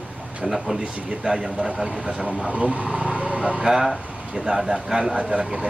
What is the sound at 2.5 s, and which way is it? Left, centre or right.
Speech, right.